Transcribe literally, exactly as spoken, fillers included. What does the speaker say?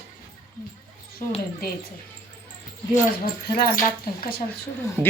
सोडून द्यायचं. दिवसभर फिरायला लागतं, कशाला सोडून.